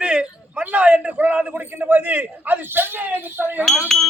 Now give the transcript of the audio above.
மன்னா என்று குரலாந்து கொடுக்கின்ற போது அது பெண்ணே என்று தலை.